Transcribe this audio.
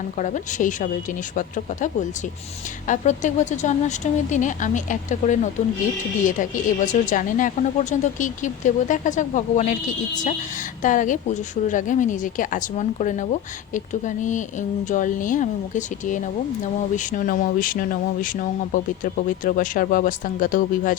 করাবেন সেই সবের জিনিসপত্র কথা বলছি। আর প্রত্যেক বছর জন্মাষ্টমীর দিনে আমি একটা করে নতুন গিফট দিয়ে থাকি। এবছর জানি না এখনও পর্যন্ত কী গিফট দেবো, দেখা যাক ভগবানের কি ইচ্ছা। তার আগে পুজো শুরুর আগে আমি নিজেকে আচমন করে নেব। একটুখানি জল নিয়ে আমি মুখে ছিটিয়ে নেব। নমো বিষ্ণু নমো বিষ্ণু নমো বিষ্ণু, ওং অপবিত্র পবিত্র বা সর্বাবস্থাঙ্গত বিভাজ।